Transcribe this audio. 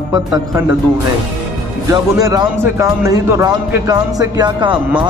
बागपत खंड 2 है। जब उन्हें राम से काम नहीं तो राम के काम से क्या काम।